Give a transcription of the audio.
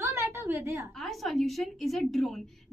No matter where they are. Our solution is a drone.